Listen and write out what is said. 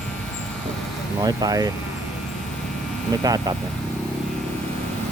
น้อยไป ไม่กล้าตัดไง